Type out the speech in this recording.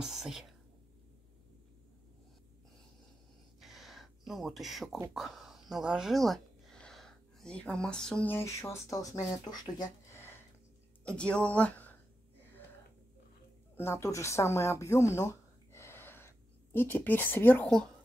Массой. Ну вот еще круг наложила. Здесь масса у меня еще осталась. Наверное, то, что я делала на тот же самый объем, но... И теперь сверху.